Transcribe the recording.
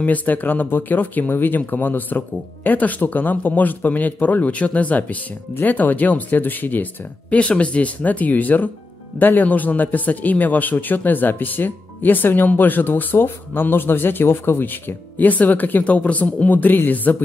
Вместо экрана блокировки мы видим командную строку. Эта штука нам поможет поменять пароль в учетной записи. Для этого делаем следующие действия. Пишем здесь net user. Далее нужно написать имя вашей учетной записи. Если в нем больше двух слов, нам нужно взять его в кавычки. Если вы каким-то образом умудрились забыть